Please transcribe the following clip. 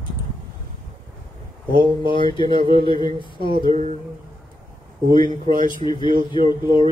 Almighty and ever-living Father, who in Christ revealed your glory.